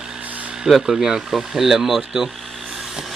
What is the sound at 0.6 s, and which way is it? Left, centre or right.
Speech, centre.